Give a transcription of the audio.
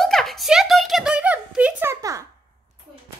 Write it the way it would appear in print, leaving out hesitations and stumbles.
Тука, се тој ќе дојде од пицата.